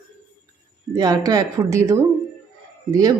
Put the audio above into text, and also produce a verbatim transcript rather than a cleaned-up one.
দিয়ে আরেকটা এক ফুট দিয়ে দেবো, দিয়ে।